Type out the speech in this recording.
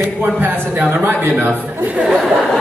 Take one, pass it down. There might be enough.